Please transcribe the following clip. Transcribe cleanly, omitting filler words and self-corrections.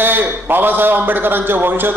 बाबासाहेब आंबेडकरांचे वंशज.